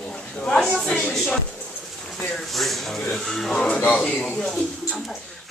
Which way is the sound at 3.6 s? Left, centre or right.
Left.